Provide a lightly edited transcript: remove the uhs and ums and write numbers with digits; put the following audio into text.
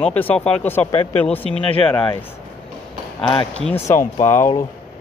O pessoal fala que eu só pego pelúcia em Minas Gerais. Aqui em São Paulo.